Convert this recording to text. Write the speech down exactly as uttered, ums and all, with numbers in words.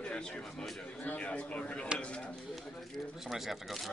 Somebody's gonna have to go through.